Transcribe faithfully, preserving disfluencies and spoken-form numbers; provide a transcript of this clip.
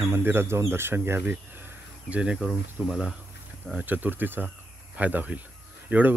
मंदिरात जाऊन दर्शन घ्यावे, जेणेकरून तुम्हाला चतुर्थीचा फायदा होईल. एवढं.